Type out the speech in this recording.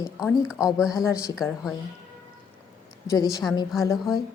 অনেক অবহেলার শিকার হয়। যদি স্বামী ভালো হয়।